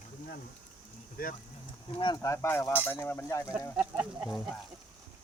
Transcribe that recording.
ทีมงานสายป้ายว่าไปเนี่ยมาบรรยายไปเนี่ย